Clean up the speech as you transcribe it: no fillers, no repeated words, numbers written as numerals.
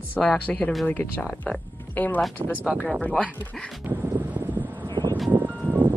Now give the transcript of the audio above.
So I actually hit a really good shot, but aim left to this bunker, everyone.